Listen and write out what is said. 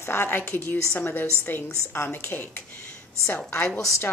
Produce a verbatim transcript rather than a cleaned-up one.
Thought I could use some of those things on the cake. So I will start.